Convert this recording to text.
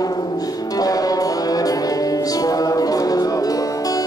All my dreams were blue.